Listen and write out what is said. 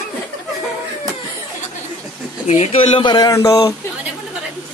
നിങ്ങൾക്ക് വല്ലതും പറയാനുണ്ടോ?